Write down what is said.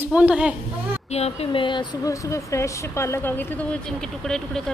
Spoon तो है। यहाँ पे मैं सुबह सुबह फ्रेश पालक आ गई थी, तो वो इनके टुकड़े टुकड़े कर।